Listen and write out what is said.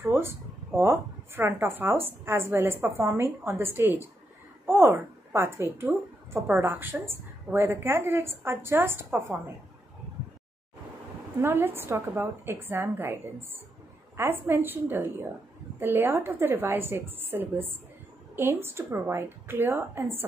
Roles or front of house as well as performing on the stage, or Pathway 2 for productions where the candidates are just performing. Now let's talk about exam guidance. As mentioned earlier, the layout of the revised syllabus aims to provide clear and